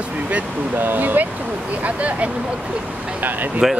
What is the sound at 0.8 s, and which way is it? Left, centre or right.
Speech, right.